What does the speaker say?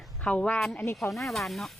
เขาวาน อันนี้เขาหน้าวานเนาะ